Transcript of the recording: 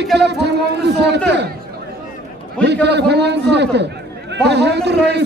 Ikkala polvonni zoti. Bu ikkala polvonni zoti. Bahodir rais.